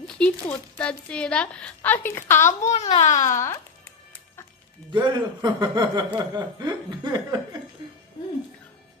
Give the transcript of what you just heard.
কি করতাছে এরা? আমি খাবো না। গেল।